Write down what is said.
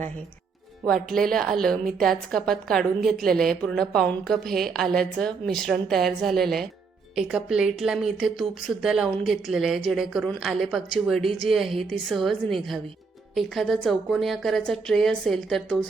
नाही. वाटलेलं आलं मी त्याच कपात काढून घेतलेलं आहे. पूर्ण पाऊण कप हे आल्याचं मिश्रण तयार झालेलं आहे. एका प्लेटला मी इथे तूपसुद्धा लावून घेतलेलं आहे, जेणेकरून आलेपाकची वडी जी आहे ती सहज निघावी. एखादा चौकोनी आकाराचा ट्रे असेल तर तो.